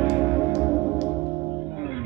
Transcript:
(no speech)